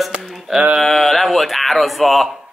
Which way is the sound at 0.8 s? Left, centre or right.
Centre.